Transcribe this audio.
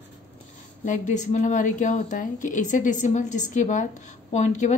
Like decimal हमारे क्या होता है कि ऐसे डेसिमल जिसके बाद पॉइंट के बाद।